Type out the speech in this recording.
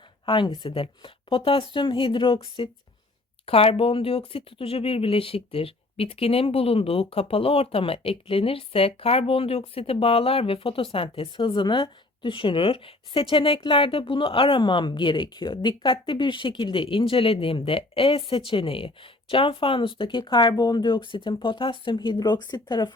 Hangisidir? Potasyum hidroksit karbondioksit tutucu bir bileşiktir. Bitkinin bulunduğu kapalı ortama eklenirse karbondioksiti bağlar ve fotosentez hızını düşürür. Seçeneklerde bunu aramam gerekiyor. Dikkatli bir şekilde incelediğimde E seçeneği cam fanustaki karbondioksitin potasyum hidroksit tarafından